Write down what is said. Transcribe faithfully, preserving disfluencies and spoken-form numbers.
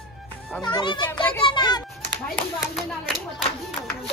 अंदर। भाई दीवार में ना लगे, बता दी।